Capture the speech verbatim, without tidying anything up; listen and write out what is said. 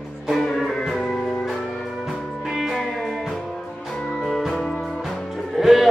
Today.